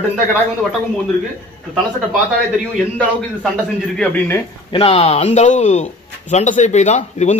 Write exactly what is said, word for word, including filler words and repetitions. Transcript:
இந்த கடாக்கு வந்து வட்டக்கொம்பு வந்திருக்கு. இந்த தலை சட்டை பார்த்தாலே தெரியும் எந்த அளவுக்கு இது சண்டை செஞ்சிருக்கு அப்படின்னு. ஏன்னா அந்த அளவு சண்டை செய்ய போய் தான் இதுக்கு வந்து.